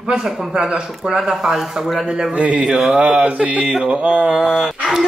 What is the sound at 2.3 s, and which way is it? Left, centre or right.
Mantra, right.